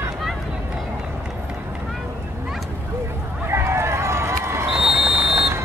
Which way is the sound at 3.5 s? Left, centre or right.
Right.